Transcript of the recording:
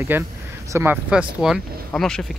Again. So my first one, I'm not sure if you